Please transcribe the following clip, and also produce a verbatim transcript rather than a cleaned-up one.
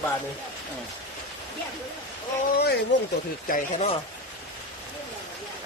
บาทนี่ โอ้ย วงตัวถือใจแค่นอ